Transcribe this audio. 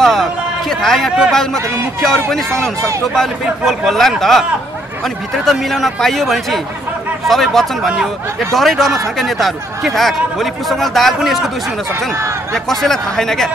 के थाहा यहाँ टोपबहादुर मात्रै मुख्य अरू पनि सँगै हुन सक्छ, टोपबहादुरले फेरि पोल खोल्ला नि त, अनि भित्रै त मिलाउन पाइयो भने चाहिँ सबै बच्छन् भन्ने हो। यो डरै डरमा छन् क्या नेताहरू, के थाहा भोलि पुष्पकमल दाहाल पनि यसको दोषी हुन सक्छन्, यहाँ कसैलाई थाहा छैन क्या।